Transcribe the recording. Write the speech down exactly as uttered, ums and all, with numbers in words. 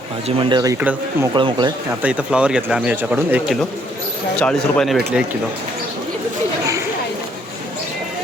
भाजी मंडई इकडं मोकळं मोकळं आहे. आता इथं फ्लावर घेतले आम्ही याच्याकडून एक किलो, चाळीस रुपयाने भेटले एक किलो.